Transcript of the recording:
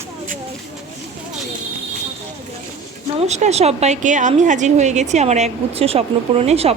নমস্কার সবাইকে, আমি হাজির হয়ে গেছি আমার একগুচ্ছ স্বপ্ন পূরণে।